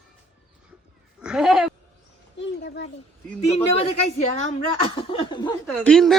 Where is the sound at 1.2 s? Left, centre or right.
Centre.